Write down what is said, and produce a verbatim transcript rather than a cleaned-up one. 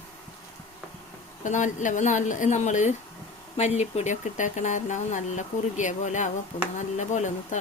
അപ്പോൾ നല്ല നല്ല നമ്മൾ മല്ലിപ്പൊടിയൊക്കെ ഇട്ടേക്കണ കാരണം നല്ല കുറുകിയ പോലെ ആവും. അപ്പോൾ നല്ല പോലെ ഒന്ന്.